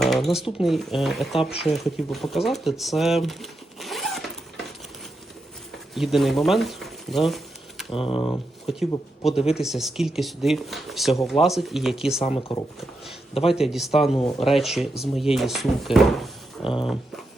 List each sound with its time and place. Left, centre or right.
0.0 s a sound: centre
0.6 s speech: centre
5.9 s speech: centre
7.9 s speech: left
9.6 s speech: centre
12.2 s speech: left
13.5 s speech: centre